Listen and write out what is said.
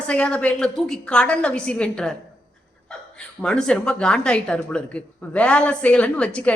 செய்யாத பேர்ல தூக்கி கடல்ல வீசிடுவேன்றார். மனுஷன் ரொம்ப காண்டாயிட்டாரு போல இருக்கு. வேலை செய்யலன்னு வச்சுக்க.